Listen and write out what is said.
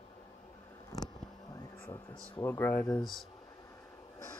You can focus. Warg Riders.